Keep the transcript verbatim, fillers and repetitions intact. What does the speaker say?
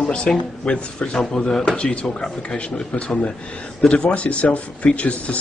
Conferencing with, for example, the, the G-Talk application that we put on there. The device itself features the